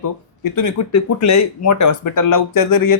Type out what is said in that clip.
की तुम्ही कुठल्याही मोठ्या हॉस्पिटलला उपचार जरी घेतले.